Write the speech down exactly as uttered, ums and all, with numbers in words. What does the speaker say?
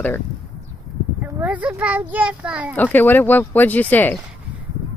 It was about your father. Okay, what what what did you say?